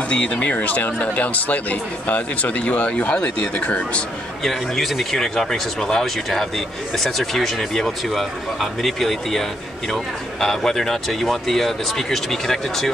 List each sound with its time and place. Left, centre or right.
0.1 s speech: left
4.4 s speech: centre